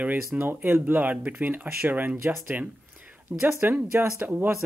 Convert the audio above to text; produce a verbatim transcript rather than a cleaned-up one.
There is no ill blood between Usher and Justin. Justin just wasn't.